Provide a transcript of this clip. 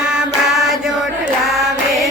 બાજોઠ લાવે.